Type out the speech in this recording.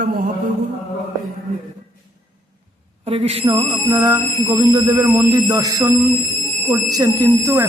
মহাপ্রভু। হরে কৃষ্ণ। আপনারা গোবিন্দদেবের মন্দির দর্শন করছেন, কিন্তু।